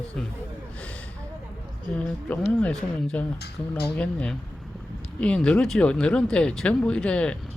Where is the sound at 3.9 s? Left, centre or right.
Centre.